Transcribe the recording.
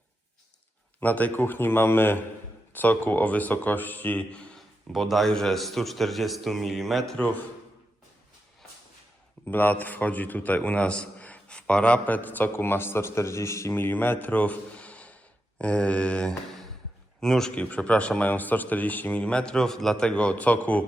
Na tej kuchni mamy cokół o wysokości bodajże 140 mm. Blat wchodzi tutaj u nas w parapet. Cokół ma 140 mm. Nóżki, przepraszam, mają 140 mm, dlatego cokół.